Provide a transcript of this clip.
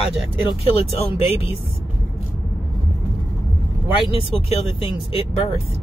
Project. It'll kill its own babies. Whiteness will kill the things it birthed.